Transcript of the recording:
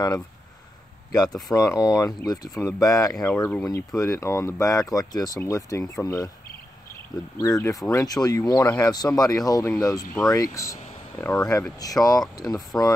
Kind of got the front on, lifted from the back. However, when you put it on the back like this, I'm lifting from the rear differential. You want to have somebody holding those brakes or have it chocked in the front.